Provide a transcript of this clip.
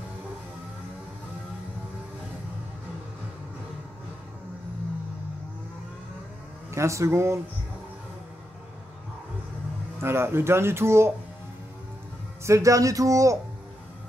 15 secondes. Voilà, le dernier tour. C'est le dernier tour.